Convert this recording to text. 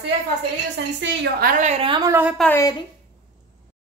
Así de facilito y sencillo. Ahora le agregamos los espaguetis.